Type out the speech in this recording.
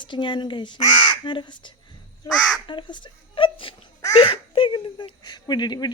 ഞാനും കഴിച്ചു. ആരെ ഫസ്റ്റ്? ആരെ ഫസ്റ്റ്? വിടിടി വിടി.